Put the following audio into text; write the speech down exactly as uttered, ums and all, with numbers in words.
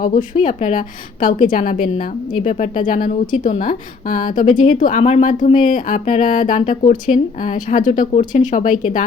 অবশ্যই আপনারা কাউকে জানাবেন না, এই ব্যাপারটা জানানো উচিতও না। তবে যেহেতু আমার মাধ্যমে আপনারা দানটা করছেন, সাহায্যটা করছেন সবাইকে, দান।